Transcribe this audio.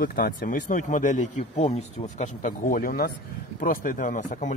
Комплектаціями. Існують моделі, які повністю, скажімо так, голі у нас. Просто йде у нас акумулятор.